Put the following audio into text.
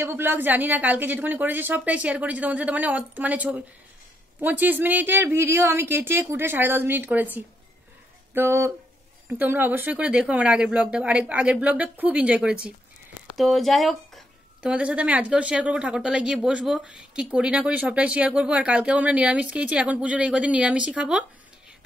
দেবো ব্লগ জানি না, কালকে যেটুকুনি করেছি সবটাই শেয়ার করেছি তোমাদের সাথে। মানে মানে ছবি 25 মিনিটের ভিডিও আমি কেটে কুটে 10.5 মিনিট করেছি। তো তোমরা অবশ্যই করে দেখো আমার আগের ব্লগটা, আগের ব্লগটা খুব এনজয় করেছি। তো যাই হোক, তোমাদের সাথে আমি আজকেও শেয়ার করবো, ঠাকুরতলায় গিয়ে বসবো, কি করি না করি সবটাই শেয়ার করবো। আর কালকেও আমরা নিরামিষ খেয়েছি, এখন পুজোর এই কদিন নিরামিষই খাবো।